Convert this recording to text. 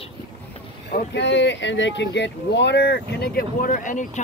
Okay, and they can get water. Can they get water anytime?